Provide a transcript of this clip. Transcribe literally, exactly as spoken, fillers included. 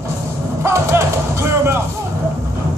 Contact! Clear them out!